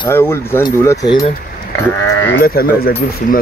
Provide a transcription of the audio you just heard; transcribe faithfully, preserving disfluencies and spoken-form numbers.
هاي ولدت عندي ولادها هنا، ولادها معزة كبير في الماء.